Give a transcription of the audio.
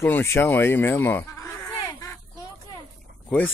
No chão aí mesmo, ó. Com o quê? Com esse.